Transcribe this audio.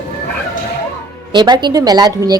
এইবাৰ কিন্তু মেলা ধুনীয়া।